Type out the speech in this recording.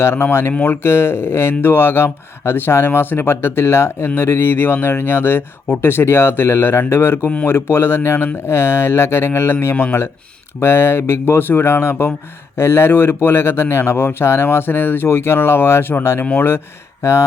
കാരണം അനുമോൾക്ക് എന്തും ആകാം, അത് ഷാനവാസിന് പറ്റത്തില്ല എന്നൊരു രീതി വന്നു കഴിഞ്ഞാൽ അത് ഒട്ടും ശരിയാകത്തില്ലല്ലോ. രണ്ടുപേർക്കും ഒരുപോലെ തന്നെയാണ് എല്ലാ കാര്യങ്ങളിലും നിയമങ്ങൾ. ഇപ്പോൾ ബിഗ് ബോസ് വീടാണ്, അപ്പം എല്ലാവരും ഒരുപോലെയൊക്കെ തന്നെയാണ്. അപ്പം ഷാനവാസിന് ഇത് ചോദിക്കാനുള്ള അവകാശമുണ്ട്. അനുമോൾ.